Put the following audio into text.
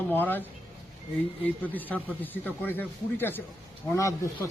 মহারাজ এই প্রতিষ্ঠান প্রতিষ্ঠিত করেছেন। 20টা অনাথ দুস্থ।